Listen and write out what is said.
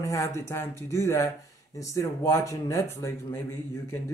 Have the time to do that, instead of watching Netflix, maybe you can do.